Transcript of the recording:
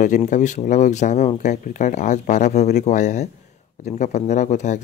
जिनका भी 16 को एग्ज़ाम है उनका एडमिट कार्ड आज 12 फरवरी को आया है, जिनका 15 को था।